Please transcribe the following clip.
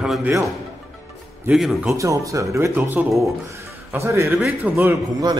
하는데요. 여기는 걱정 없어요. 엘리베이터 없어도 아사리 엘리베이터 넣을 공간에.